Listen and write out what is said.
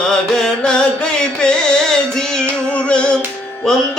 நகை பேசியுறம். வந்த.